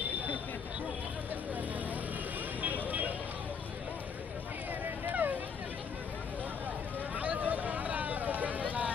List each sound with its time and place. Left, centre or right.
2.6 s vehicle: right
5.1 s vehicle: right
7.2 s vehicle: right